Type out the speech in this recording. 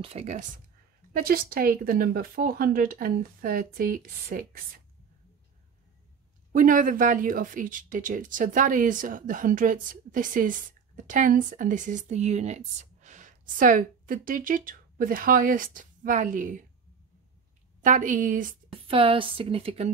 Figures. Let's just take the number 436. We know the value of each digit, so that is the hundreds, this is the tens, and this is the units. So the digit with the highest value, that is the first significant